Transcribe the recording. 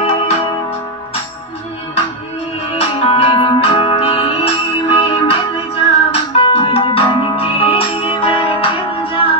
तेरी मिट्टी में मिल जाऊं, गुल बन के मैं खिल जाऊं।